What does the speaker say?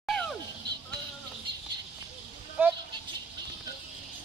Up.